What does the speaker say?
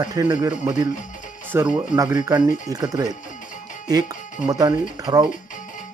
साठेनगरमधील सर्व नागरिकांनी एकत्र येत एक मताने ठराव.